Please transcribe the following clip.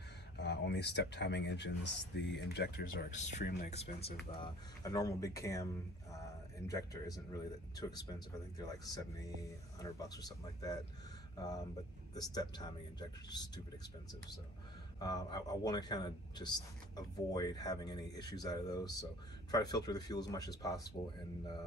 On these step timing engines, the injectors are extremely expensive. A normal big cam injector isn't really too expensive. I think they're like 70, 100 bucks or something like that. But the step timing injectors are stupid expensive. So I want to kind of just avoid having any issues out of those. So try to filter the fuel as much as possible and